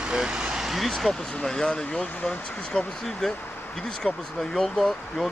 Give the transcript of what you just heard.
Giriş kapısından, yani yolcuların çıkış kapısı ile gidiş kapısından yolcu.